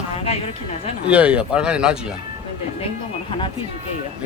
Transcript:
빨가 이렇게 나잖아. 예, 빨간이 나지. 근데 냉동을 하나 비줄게요.